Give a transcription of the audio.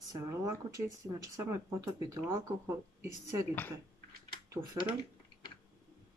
Se vrlo lako čisti, znači samo je potopite u alkohol, iscedite tuferom.